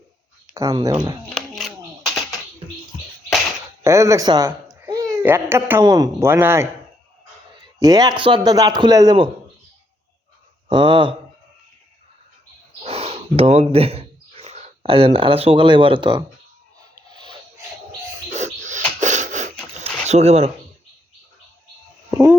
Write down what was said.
কান দেও না। এই দেখছা, এক কাত থামন ভয় নাই, এক সদ্দা দাঁত খুলে দেবো। ও ধমক দে। আজ আলা চোখালে এবারে তো চোখে বারো।